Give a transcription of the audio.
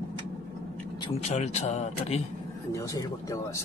경찰차들이 한 6, 7대가 왔어요.